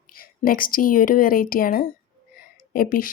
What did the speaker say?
Next ഈ ഒരു വെറൈറ്റിയാണ്.